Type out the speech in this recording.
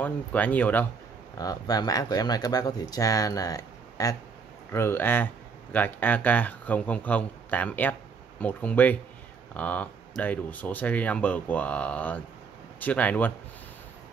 Quá nhiều đâu. Đó, và mã của em này các bác có thể tra là RA-AK0008S10B. Đó, đầy đủ số serial number của chiếc này luôn.